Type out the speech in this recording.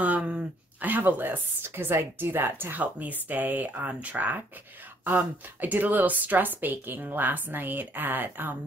I have a list because I do that to help me stay on track. I did a little stress baking last night at